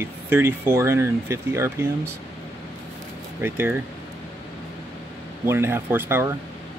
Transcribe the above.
3,450 RPMs right there. 1.5 horsepower.